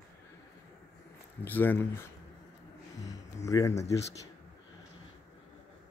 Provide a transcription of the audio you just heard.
Дизайн у них реально дерзкий.